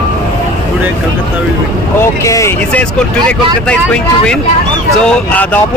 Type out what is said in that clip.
Today Kolkata will win. Okay, he says today Kolkata is going to win. So the